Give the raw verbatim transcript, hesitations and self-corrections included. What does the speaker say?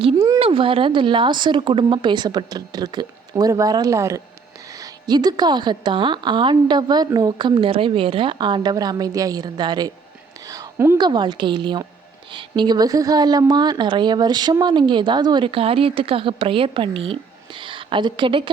இன்னும் வர இந்த லாசரு குடும்பம் பேசப்பட்டுருக்கு, ஒரு வரலாறு. இதுக்காகத்தான் ஆண்டவர் நோக்கம் நிறைவேற ஆண்டவர் அமைதியாக இருந்தார். உங்கள் வாழ்க்கையிலையும் நீங்கள் வெகு காலமாக நிறைய வருஷமாக நீங்கள் ஏதாவது ஒரு காரியத்துக்காக ப்ரேயர் பண்ணி அது கிடைக்க.